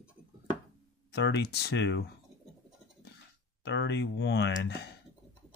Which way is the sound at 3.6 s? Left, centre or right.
Left.